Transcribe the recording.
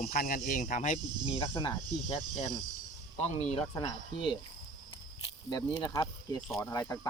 มพันธุ์กันเองทำให้มีลักษณะที่แคสแกน ต้องมีลักษณะที่ แบบนี้นะครับ เกสรอะไรต่างๆ